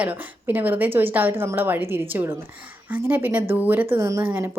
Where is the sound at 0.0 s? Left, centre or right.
Centre.